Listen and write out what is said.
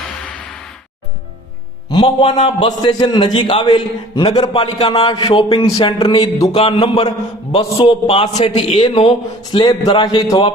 મહુવાના bus station નજીક આવેલ નગરપાલિકાના શોપિંગ સેન્ટરની દુકાન નંબર 265 એનો સ્લેબ ધરાશયી થવા.